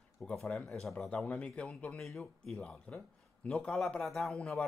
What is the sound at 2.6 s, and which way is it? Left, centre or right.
Speech, centre.